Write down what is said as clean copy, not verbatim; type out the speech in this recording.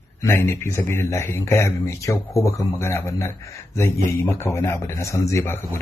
Ina yi ne fi sabilillahi. In kai abu mai kyau ko baka magana ba, zan iya yi maka wani abu da na san zai baka.